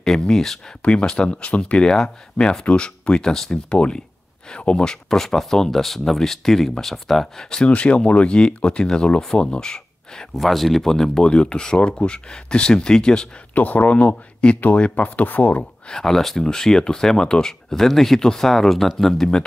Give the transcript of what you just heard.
εμείς που ήμασταν στον Πειραιά με αυτούς που ήταν στην πόλη. Όμως προσπαθώντας να βρει στήριγμα σε αυτά, στην ουσία ομολογεί ότι είναι δολοφόνος. Βάζει λοιπόν εμπόδιο τους όρκους, τις συνθήκες, το χρόνο ή το επαυτοφόρο, αλλά στην ουσία του θέματος δεν έχει το θάρρος να την αντιμετωπίσει.